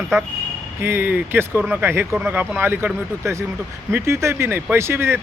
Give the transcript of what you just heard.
म्हणतात की केस करू नका, हे करू नका, आपण अलीकडे मिटू, तसे मिटू. मिटवितही बी नाही, पैसे बी देत.